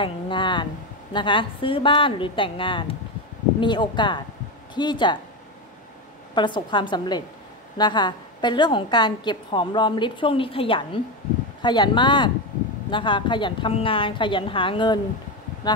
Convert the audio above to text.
งงานนะคะ ซื้อบ้านหรือแต่งงาน มีโอกาสที่จะ ประสบความสำเร็จนะคะ เป็นเรื่องของการเก็บหอมรอมริบช่วงนี้ขยัน ขยันมาก นะคะ ขยันทำงาน ขยันหาเงิน นะ